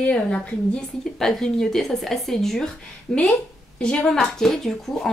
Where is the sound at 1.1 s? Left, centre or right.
Centre.